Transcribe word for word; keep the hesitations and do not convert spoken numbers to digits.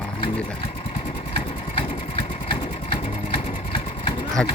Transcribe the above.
합니다. 어, 각.